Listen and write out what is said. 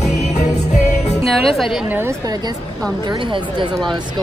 Notice, I didn't notice, but I guess Dirty Heads does a lot of